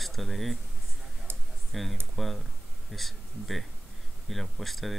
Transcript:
De E en el cuadro es B y la opuesta de